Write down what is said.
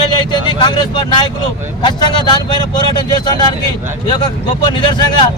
అయితే కాంగ్రెస్ పార్టీ నాయకులు ఖచ్చితంగా దానిపైన పోరాటం చేస్తుండడానికి ఇది ఒక గొప్ప నిదర్శనంగా.